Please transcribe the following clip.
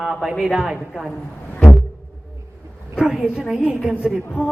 ไปไม่ได้เหมือนกัน เพราะเหตุไฉนกันเสด็จพ่อ